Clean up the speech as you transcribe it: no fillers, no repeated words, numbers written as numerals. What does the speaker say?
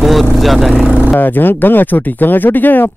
बहुत ज़्यादा है। गंगा चोटी, गंगा चोटी गए आप?